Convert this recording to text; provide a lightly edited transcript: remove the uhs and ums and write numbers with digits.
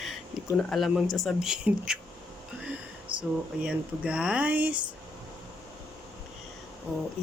Hindi ko na alam ang sasabihin ko. So, ayan po guys. O,